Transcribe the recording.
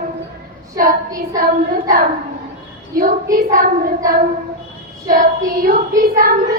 शक्तिसंवृतं युक्तिसंवृतं शक्तियुक्तिसंवृतं.